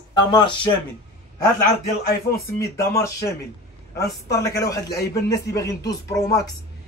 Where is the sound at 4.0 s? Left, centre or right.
Centre.